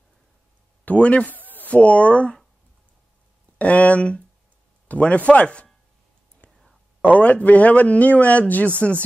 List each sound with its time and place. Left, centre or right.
0.8 s speech: left
3.5 s a man's voice: left
7.0 s a man's voice: left